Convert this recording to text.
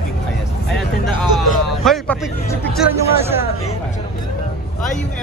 Ay, attend the Hoy, papicturean nyo nga siya. Ay, yung